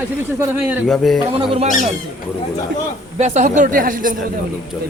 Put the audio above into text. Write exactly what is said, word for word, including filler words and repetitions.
কীভাবে আমার গ্রামের গরুগুলা বেচা হোক গরুটি হাসি স্থানীয় লোকজন।